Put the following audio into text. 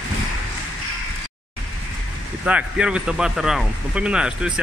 Итак, первый табата раунд. Напоминаю, что если